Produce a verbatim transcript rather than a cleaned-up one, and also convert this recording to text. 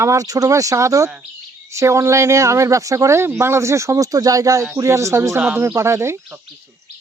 আমার ছোট ভাই শাহাদত, হ্যাঁ। সে অনলাইনে আমের ব্যবসা করে, বাংলাদেশের সমস্ত জায়গায় কুরিয়ার হ্যাঁ, খেজুর গুড়, সার্ভিসের মাধ্যমে আম। পাঠায় দেয়। সবকিছু।